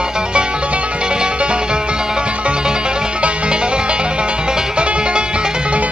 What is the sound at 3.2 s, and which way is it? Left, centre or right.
Music, right.